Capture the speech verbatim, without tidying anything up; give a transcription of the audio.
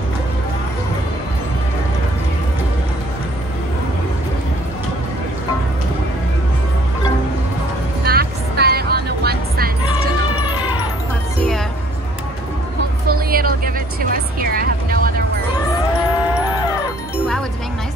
Max bet on the one cents to the. Let's see it. Hopefully it'll give it to us here. I have no other words. Wow, it's being nice.